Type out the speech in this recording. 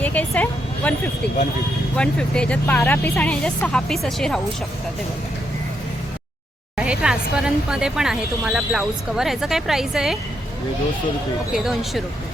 हे कैसे आहे? 150. 150. 150. ह्याच्यात 12 पीस आणि ह्याच्यात सहा पीस असे राहू शकतात. हे बघा, हे ट्रान्सपरंटमध्ये पण आहे तुम्हाला ब्लाऊज कवर. ह्याचं काय प्राईस आहे? ये 200 रुपये. ओके, 200 रुपये.